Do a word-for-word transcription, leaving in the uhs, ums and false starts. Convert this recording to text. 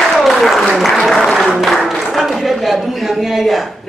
Na mehwɛ de adom Nyame ayɛ a.